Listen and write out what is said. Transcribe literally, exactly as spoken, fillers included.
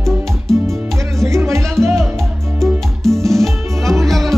¿Quieren seguir bailando? La bulla de los